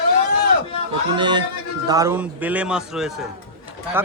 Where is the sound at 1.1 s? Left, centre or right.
Centre.